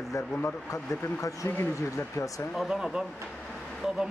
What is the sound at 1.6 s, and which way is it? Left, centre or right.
Speech, left.